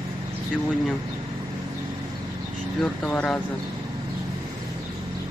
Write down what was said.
Сегодня четвертого раза.